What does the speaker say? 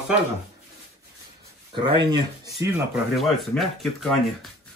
Массажа крайне сильно прогреваются мягкие ткани.